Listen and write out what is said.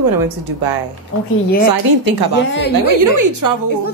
When I went to Dubai. Okay, yeah. So I didn't think about it. Like, when you know when you travel.